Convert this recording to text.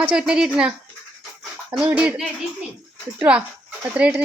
ചോറ്റിനരി ഇട്ടനാ? അന്ന് ഇടി ഇട്ടുവാ. എത്ര ഇട്ടിന്?